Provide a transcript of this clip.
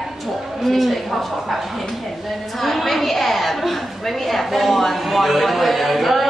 ฉกเฉยๆเขาฉกแบบเห็นเห็นเลยนะ ใช่ไม่มีแอบไม่มีแอบวอนวอน เยอะด้วยเยอะด้วย